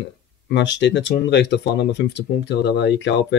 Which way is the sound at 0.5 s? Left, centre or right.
Left.